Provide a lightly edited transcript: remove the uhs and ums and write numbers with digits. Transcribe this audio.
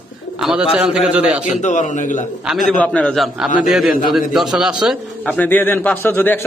আমাদের চ্যানেল থেকে যদি আসেন কিনতে পারবো না এগুলা। আমি দিব, আপনারা যান, আপনি দিয়ে দেন। যদি দর্শক আসে আপনি দিয়ে দেন 500, যদি 100।